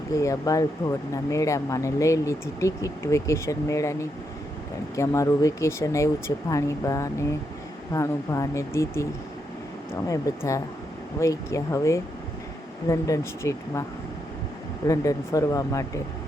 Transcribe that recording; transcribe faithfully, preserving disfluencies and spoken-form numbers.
ગયા બાલભવનના મેળામાં અને લઈ લીધી ટિકિટ વેકેશન મેળાની, કારણ કે અમારું વેકેશન આવ્યું છે. ભાણીબા અને ભાણુભા અને દીદી, તો અમે બધા વહી ગયા હવે લંડન સ્ટ્રીટમાં લંડન ફરવા માટે.